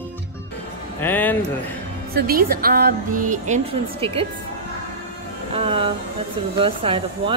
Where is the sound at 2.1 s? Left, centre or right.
Right.